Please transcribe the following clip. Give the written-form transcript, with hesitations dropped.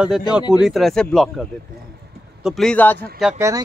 देते हैं और पूरी तरह से ब्लॉक कर देते हैं। तो प्लीज़ आज क्या कह रहे हैं?